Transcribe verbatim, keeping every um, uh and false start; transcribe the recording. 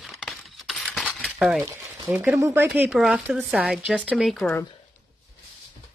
All right, I'm gonna move my paper off to the side just to make room.